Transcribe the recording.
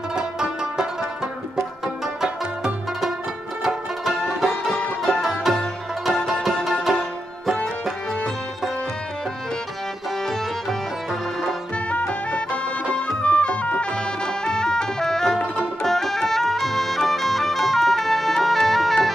(no speech)